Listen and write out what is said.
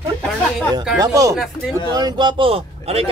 Ayan. Gwapo! Good morning, Gwapo! Aray.